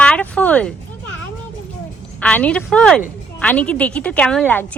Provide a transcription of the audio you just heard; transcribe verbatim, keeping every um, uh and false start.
কার ফুল? আনির ফুল। আনি কি দেখি তো কেমন লাগছে।